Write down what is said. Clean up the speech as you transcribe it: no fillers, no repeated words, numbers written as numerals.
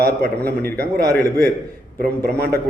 ஆர்ப்பாட்டமெல்லாம் பண்ணியிருக்காங்க. ஒரு 6-7 பேர் பிரம்மாண்ட.